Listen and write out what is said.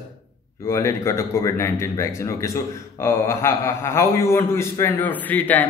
You already got a COVID-19 vaccine. Okay, so how you want to spend your free time?